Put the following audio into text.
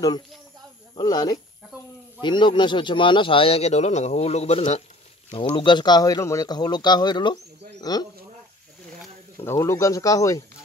Dol. Wala ni. Hinog na sa semana, sayang kay dolo, nangahulog ba na? Nahulugan sa kahoy dol, mo ni kahulog kahoy dolo. Ha? Nahulugan sa kahoy.